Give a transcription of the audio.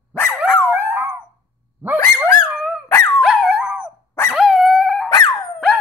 (no speech)